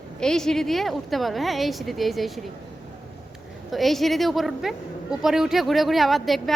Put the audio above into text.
এই সিঁড়ি দিয়ে উঠতে পারবে। হ্যাঁ, এই সিঁড়ি দিয়ে, এই যে এই সিঁড়ি, তো এই সিঁড়ি দিয়ে উপরে উঠবে, উপরে উঠে ঘুরে ঘুরে আবার দেখবে।